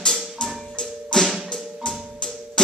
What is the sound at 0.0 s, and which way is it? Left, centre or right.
Music, centre.